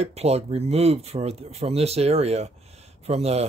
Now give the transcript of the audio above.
Plug removed from this area, from the